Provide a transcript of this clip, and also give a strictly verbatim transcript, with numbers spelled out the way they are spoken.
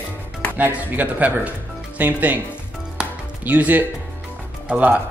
Next, we got the pepper. Same thing. Use it a lot.